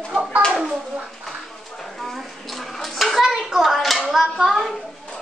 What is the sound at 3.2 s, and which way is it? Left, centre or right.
Hands, centre.